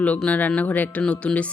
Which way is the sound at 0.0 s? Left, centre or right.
Centre.